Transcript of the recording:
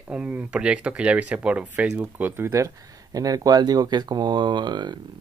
Un proyecto que ya viste por Facebook o Twitter, en el cual digo que es como